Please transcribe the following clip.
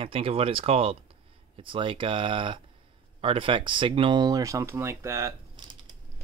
Can't think of what it's called. It's like Artifact Signal or something like that.